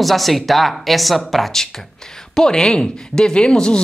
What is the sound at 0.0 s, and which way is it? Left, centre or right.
Speech, centre.